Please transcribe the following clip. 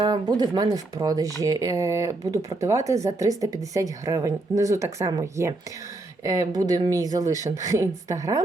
Буде в мене в продажі. Буду продавати за 350 гривень. Внизу так само є. Буде мій залишений інстаграм.